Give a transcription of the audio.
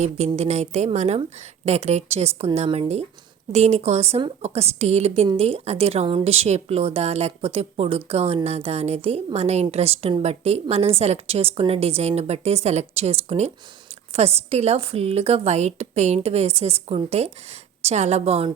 బిందెనైతే మనం డెకరేట్ చేసుకుందామండి. దీనికోసం ఒక స్టీల్ బింది, అది రౌండ్ షేప్లోదా లేకపోతే పొడుగ్గా ఉన్నదా అనేది మన ఇంట్రెస్ట్ని బట్టి, మనం సెలెక్ట్ చేసుకున్న డిజైన్ని బట్టి సెలెక్ట్ చేసుకుని ఫస్ట్ ఇలా ఫుల్గా వైట్ పెయింట్ వేసేసుకుంటే చాలా బాగుంటుంది.